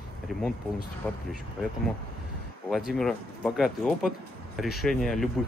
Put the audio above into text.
Ремонт полностью под ключ. Поэтому у Владимира богатый опыт решения любых.